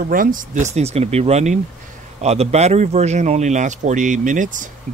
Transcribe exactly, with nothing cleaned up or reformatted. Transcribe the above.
Runs, this thing's gonna be running. Uh, the battery version only lasts forty-eight minutes.